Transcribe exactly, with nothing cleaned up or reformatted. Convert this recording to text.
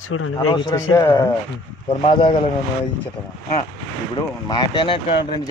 అనవసరంగా మరి మా జాగాలో మేము ఇచ్చేస్తామా? ఇప్పుడు మాకైనా రెండు.